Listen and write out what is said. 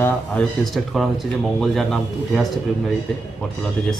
আয়োগকে instruct করা হয়েছে যে মঙ্গল যার নাম উঠে আসছে প্রিলিমিনারিতে বটতলাতে যে।